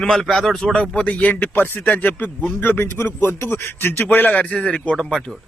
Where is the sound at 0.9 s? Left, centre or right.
Left.